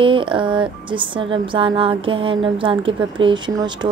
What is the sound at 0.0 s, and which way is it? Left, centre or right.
A woman's voice, centre.